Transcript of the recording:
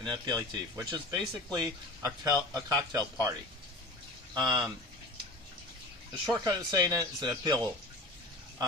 An apéritif, which is basically a cocktail party. The shortcut of saying it is an apéro.